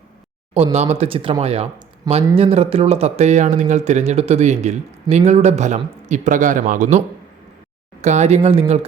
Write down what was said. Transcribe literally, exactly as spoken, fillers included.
ഒന്നാമത്തെ ചിത്രമായ മഞ്ഞ നിറത്തിലുള്ള തത്തയെയാണ് നിങ്ങൾ തിരഞ്ഞെടുത്തത് എങ്കിൽ നിങ്ങളുടെ ഫലം ഇപ്രകാരമാകുന്നു. കാര്യങ്ങൾ നിങ്ങൾക്ക്.